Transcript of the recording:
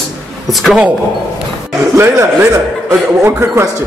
Let's go. Layla, one quick question.